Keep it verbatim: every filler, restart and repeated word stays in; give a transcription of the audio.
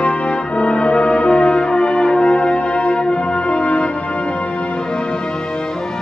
(no speech)